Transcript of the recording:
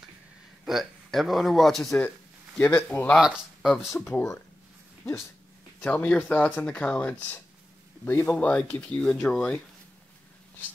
But everyone who watches it, give it lots of support. Just tell me your thoughts in the comments. Leave a like if you enjoy. Just